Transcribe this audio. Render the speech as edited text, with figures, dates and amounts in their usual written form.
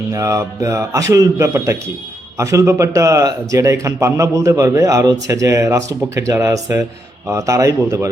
আসল ব্যাপারটা কি? আসল ব্যাপারটা যেটা এখান পান্না বলতে পারবে, আর হচ্ছে যে রাষ্ট্রপক্ষের যারা আছে তারাই বলতে পারবে।